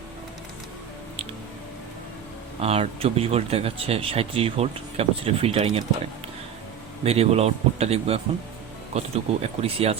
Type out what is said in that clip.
আর 24 volt দেখাচ্ছে 37 volt capacitor ফিল্টারিংয়ের পরে। Variable আউটপুটটা দেখবো এখন কতটুকু অ্যাকুরেসি আছে।